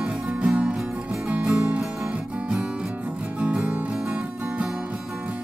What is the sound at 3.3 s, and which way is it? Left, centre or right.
Music, centre.